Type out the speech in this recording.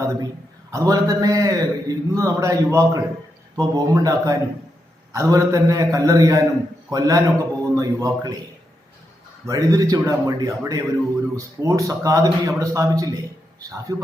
Academy. അതുപോലെ തന്നെ ഇന്ന് നമ്മുടെ യുവാക്കൾ ഇപ്പോൾ ബോംബുണ്ടാക്കാനും അതുപോലെ തന്നെ കല്ലെറിയാനും കൊല്ലാനും ഒക്കെ പോകുന്ന യുവാക്കളെ വഴിതിരിച്ചു വിടാൻ വേണ്ടി അവിടെ ഒരു സ്പോർട്സ് അക്കാദമി അവിടെ സ്ഥാപിച്ചില്ലേ? ഷാഫി.